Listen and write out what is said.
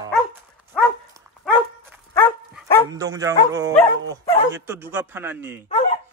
운동장으로 여기 또 누가 파놨니?